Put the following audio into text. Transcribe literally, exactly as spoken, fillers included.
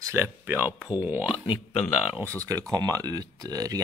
Släpper jag på nippen där och så ska det komma ut.